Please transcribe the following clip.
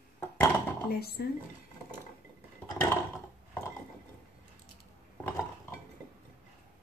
Listen.